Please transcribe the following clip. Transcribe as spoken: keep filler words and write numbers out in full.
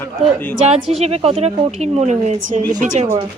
তো জাজ হিসেবে কতটা কঠিন মনে হয়েছে যে বিচার করা?